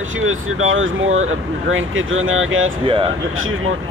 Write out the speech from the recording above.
She was, your daughter's more, your grandkids are in there, I guess. Yeah. But she was more.